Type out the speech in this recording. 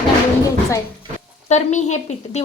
घालून घ्यायचं आहे. तर मी हे पीठ.